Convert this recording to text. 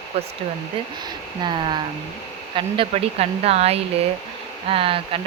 First வந்து கண்டபடி கண்ட ஆயிலு, கண்ட.